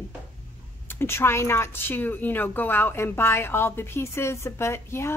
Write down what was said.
Try not to, you know, go out and buy all the pieces, but yeah,